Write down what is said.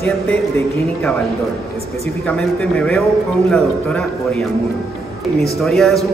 Paciente de Clínica Baldor. Específicamente me veo con la doctora Oreamuno. Mi historia es un